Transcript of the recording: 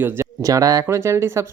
যারা এখনও চ্যানেলটি সাবস্ক্রাইব